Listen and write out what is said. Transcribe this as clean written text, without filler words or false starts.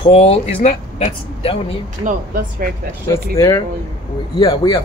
Paul, isn't that? That's down here? No, that's right there. That's there. We have.